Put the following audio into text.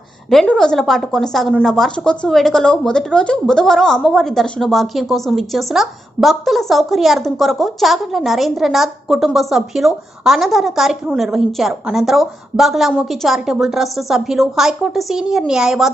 2 రోజుల పాటు కొనసాగనున్న వార్షికోత్సవ వేడుకలో మొదటి రోజు బుధవారం అమ్మవారి దర్శన భాగ్యం కోసం విచ్చేసిన భక్తుల సౌకర్యార్థం కొరకు చాగండ్ల నరేంద్రనాథ్ కుటుంబ సభ్యులు అన్నదాన కార్యక్రమం నిర్వహించారు. అనంతరం బగలాముఖి చారిటబుల్ ట్రస్ట్ సభ్యులు, high court senior న్యాయవాది.